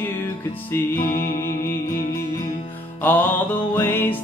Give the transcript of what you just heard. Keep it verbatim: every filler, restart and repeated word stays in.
You could see all the ways.